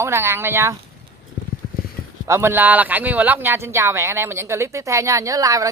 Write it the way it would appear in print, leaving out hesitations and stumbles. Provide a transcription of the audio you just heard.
Đang ăn đây nha. Và mình là Khải Nguyên Vlog nha. Xin chào và hẹn anh em mình những clip tiếp theo nha. Nhớ like và đăng.